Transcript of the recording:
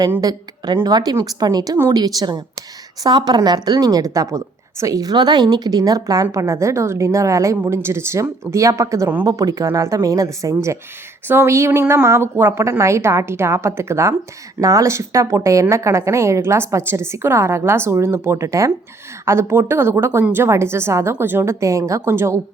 ரெண்டு வாட்டி மிக்ஸ் பண்ணிவிட்டு மூடி வச்சுருங்க. சாப்பிட்ற நேரத்தில் நீங்கள் எடுத்தால் போதும். ஸோ இவ்வளோ தான் இன்றைக்கி டின்னர் பிளான் பண்ணது. டின்னர் வேலையும் முடிஞ்சிருச்சு. தியாப்பாக்கு இது ரொம்ப பிடிக்கும், அதனால தான் மெயின் அது செஞ்சேன். ஸோ ஈவினிங் தான் மாவு கூற போட்டேன். நைட் ஆட்டிட்டு ஆப்பத்துக்கு தான் 4 ஷிஃப்ட்டாக போட்டேன். என்ன கணக்குன்னா 7 கிளாஸ் பச்சரிசிக்கு ஒரு 1/2 கிளாஸ் உளுந்து போட்டுட்டேன். அது போட்டு அது கூட கொஞ்சம் வடித்த சாதம், கொஞ்சோண்டு தேங்காய், கொஞ்சம் உப்பு.